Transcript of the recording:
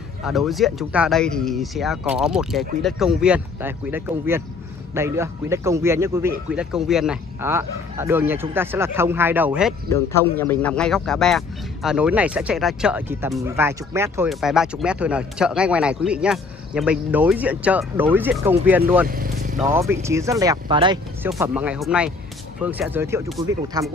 Đối diện chúng ta đây thì sẽ có một cái quỹ đất công viên. Đây, quỹ đất công viên. Đây nữa, quỹ đất công viên nhé quý vị, quỹ đất công viên này. Đó. Đường nhà chúng ta sẽ là thông hai đầu hết, đường thông nhà mình nằm ngay góc ngã ba. Nối này sẽ chạy ra chợ chỉ tầm vài chục mét thôi, vài ba chục mét thôi là chợ ngay ngoài này quý vị nhá. Nhà mình đối diện chợ, đối diện công viên luôn. Đó, vị trí rất đẹp. Và đây, siêu phẩm mà ngày hôm nay Phương sẽ giới thiệu cho quý vị cùng tham